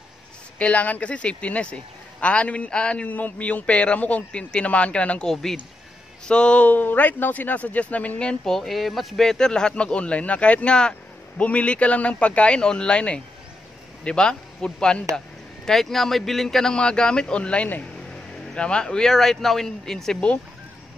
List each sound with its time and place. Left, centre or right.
0.6 s a man's voice: left
3.1 s a man's voice: left
5.2 s a man's voice: centre
6.2 s a man's voice: left
6.7 s speech: left
8.5 s a man's voice: centre